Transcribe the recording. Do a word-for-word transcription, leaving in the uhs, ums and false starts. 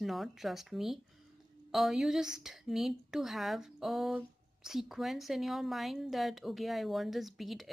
Not, trust me. Uh, you just need to have a sequence in your mind that, okay, I want this beat.